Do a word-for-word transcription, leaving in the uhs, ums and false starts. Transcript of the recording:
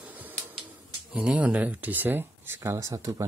Ini Honda Odyssey skala satu.